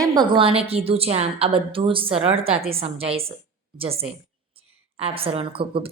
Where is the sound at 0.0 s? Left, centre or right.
Centre.